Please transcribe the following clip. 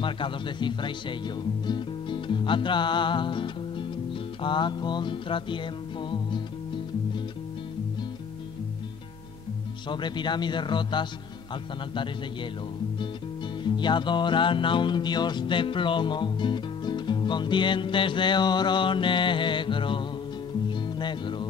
Marcados de cifra y sello, atrás, a contratiempo. Sobre pirámides rotas alzan altares de hielo y adoran a un dios de plomo con dientes de oro negros, negros.